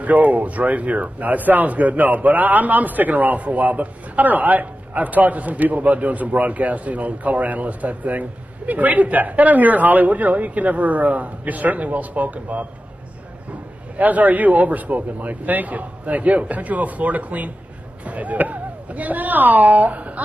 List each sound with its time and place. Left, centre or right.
0.0 s a man's voice: right
13.9 s a man's voice: right